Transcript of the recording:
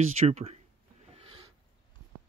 She's a trooper.